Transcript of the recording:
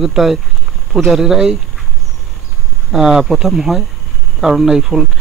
প্রতিযোগিতায় পূজারীরাই প্রথম হয়, কারণ এই ফুল।